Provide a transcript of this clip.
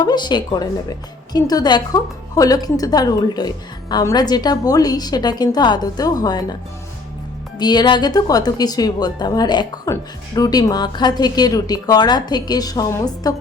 হবে, সে করে নেবে। কিন্তু দেখো হলো কিন্তু তার উল্টোই। আমরা যেটা বলি সেটা কিন্তু আদতেও হয় না। বিয়ের আগে তো কত কিছুই বলতাম, আর এখন রুটি মাখা থেকে রুটি করা থেকে সমস্ত।